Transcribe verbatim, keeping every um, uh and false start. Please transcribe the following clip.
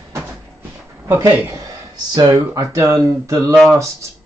Okay, so I've done the last.